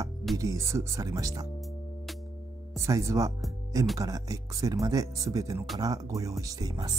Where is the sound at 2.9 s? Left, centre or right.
Centre.